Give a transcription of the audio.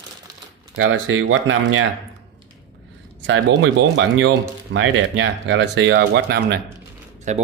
Galaxy Watch 5 nha. Size 44 bản nhôm, máy đẹp nha. Galaxy Watch 5 này. Size.